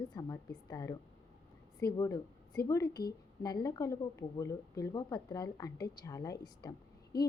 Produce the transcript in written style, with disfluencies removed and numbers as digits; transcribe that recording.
సమర్పిస్తారు. శివుడికి నల్ల కలువ పువ్వులు, బిల్వపత్రాలు అంటే చాలా ఇష్టం. ఈ.